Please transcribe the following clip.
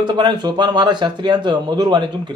सोपान महाराज शास्त्री यांचं मधुर वाणीतून.